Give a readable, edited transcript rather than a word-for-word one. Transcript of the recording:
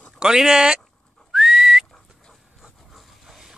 Coline!